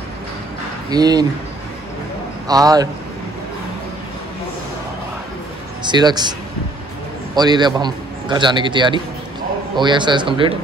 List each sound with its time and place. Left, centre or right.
0.8 s a man's voice: centre
2.4 s a man's voice: centre
5.9 s a man's voice: centre
7.3 s a man's voice: centre